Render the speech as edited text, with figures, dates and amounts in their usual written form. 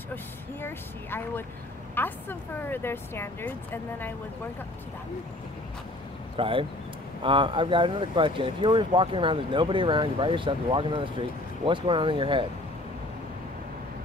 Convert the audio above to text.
Or he or she, I would ask them for their standards, and then I would work up to that. Okay. I've got another question. If you were walking around, there's nobody around, you're by yourself, you're walking down the street, what's going on in your head?